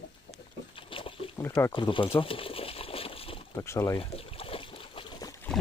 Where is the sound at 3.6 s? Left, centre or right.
Centre.